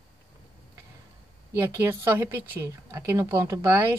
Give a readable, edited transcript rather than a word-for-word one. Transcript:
E aqui é só repetir. Aqui no ponto baixo.